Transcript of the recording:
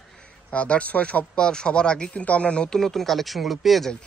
That's why সবার আগে কিন্তু আমরা নতুন নতুন কালেকশনগুলো পেয়ে যাই।